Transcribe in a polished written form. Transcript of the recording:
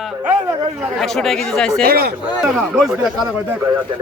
100 টাকা কেজি চাইছে।